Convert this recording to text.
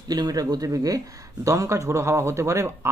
Kilometre গতিবেগে দমকা ঝোড়ো হাওয়া হতে পারে।